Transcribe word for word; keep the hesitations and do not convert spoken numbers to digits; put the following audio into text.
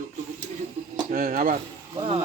হ্যাঁ, আবার।